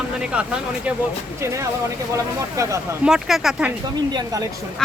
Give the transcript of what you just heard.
জামদানি কাতান অনেকে চেনে, আবার অনেকে বলে মটকা কাতান। মটকা কাতান। একদম ইন্ডিয়ান কালেকশন।